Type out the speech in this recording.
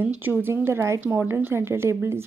Choosing the right modern center table is